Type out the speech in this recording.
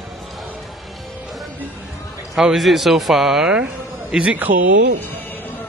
How is it so far? Is it cold?